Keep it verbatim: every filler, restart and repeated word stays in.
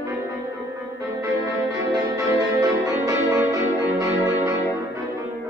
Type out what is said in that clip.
(no speech)